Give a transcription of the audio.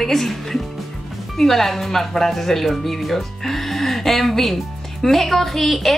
Que siempre digo las mismas frases en los vídeos. En fin, me cogí.